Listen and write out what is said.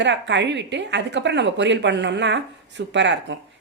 கழுவிட்டு அதுக்கப்புறம் நம்ம பொரியல் பண்ணோம்னா சூப்பராக இருக்கும்.